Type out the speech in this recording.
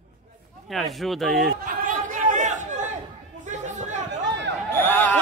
Me ajuda aí.